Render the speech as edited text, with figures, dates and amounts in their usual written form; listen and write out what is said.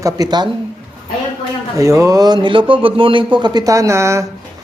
Kapitan. Ayun po yung Ayun. Hello po, good morning po, Kapitana.